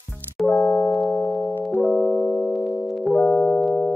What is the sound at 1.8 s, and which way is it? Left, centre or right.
Music, centre.